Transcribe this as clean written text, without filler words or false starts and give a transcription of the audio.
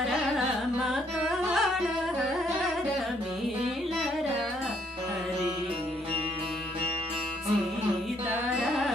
Rama కాళహర మేళర Hari. Sitarama.